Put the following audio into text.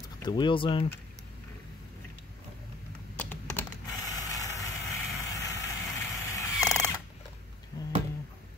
Put the wheels in. Okay.